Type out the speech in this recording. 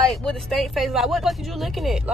Like, with a stank face, like, what the fuck is you looking at?